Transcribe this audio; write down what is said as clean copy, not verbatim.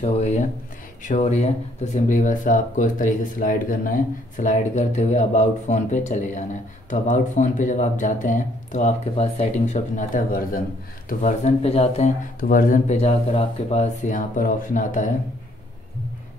Show हो रही है। तो सिंपली बस आपको इस तरीके से स्लाइड करना है। स्लाइड करते हुए अबाउट फ़ोन पे चले जाना है। तो अबाउट फ़ोन पे जब आप जाते हैं तो आपके पास सेटिंग्स ऑप्शन आता है वर्जन। तो वर्जन पे जाते हैं तो वर्जन पे जाकर आपके पास यहाँ पर ऑप्शन आता है।